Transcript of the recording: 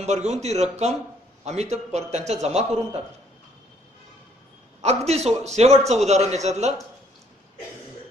Number घेऊन ती रक्कम आम्ही तर त्यांच्या जमा करून टाकली. अगदी शेवटचं उदाहरण याच्यातलं.